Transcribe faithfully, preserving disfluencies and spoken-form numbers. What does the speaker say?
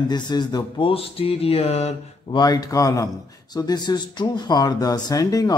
This is the posterior white column. So this is true for the ascending.